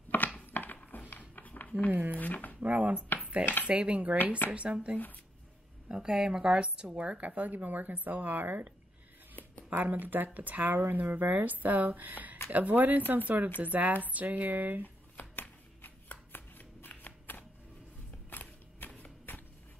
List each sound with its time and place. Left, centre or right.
0.1 s a sound: left
1.9 s speech: right
2.1 s speech: left
2.6 s a woman's voice: right
3.2 s cutlery: right
3.6 s a woman's voice: right
9.3 s a sound: left
9.7 s speech: right
15.1 s shuffling cards: left
18.3 s a sound: left